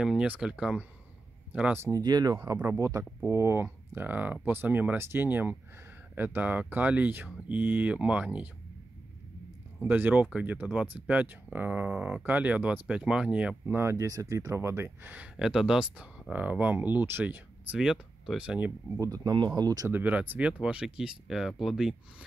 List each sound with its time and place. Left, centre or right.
0.0 s speech: centre
1.8 s speech: right
2.0 s speech: right; by 8.5 s centre
9.8 s speech: right
13.7 s speech: right
14.0 s speech: right
15.3 s speech: centre
16.0 s speech: centre
18.9 s speech: right
19.3 s speech: right
19.9 s speech: centre